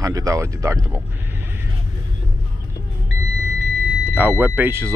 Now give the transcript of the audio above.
$100 deductible. Our webpage is